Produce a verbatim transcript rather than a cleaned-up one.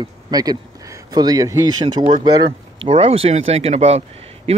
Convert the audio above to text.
Make it for the adhesion to work better. Or I was even thinking about even